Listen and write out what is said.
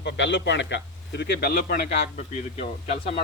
ಬೆಲ್ಲ ಪಾಣಕ, ಇದಕ್ಕೆ ಬೆಲ್ಲ ಪಾಣಕ ಹಾಕ್ಬೇಕು. ಇದಕ್ಕೆ ಕೆಲಸ.